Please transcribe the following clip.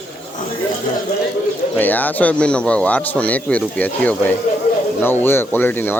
ભાઈ, આ સોયાબીનનો ભાવ 821 રૂપિયા થયો ભાઈ. નવું એ ક્વોલિટીની.